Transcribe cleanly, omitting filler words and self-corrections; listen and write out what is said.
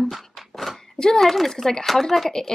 I do my head in this because, like, how did I get it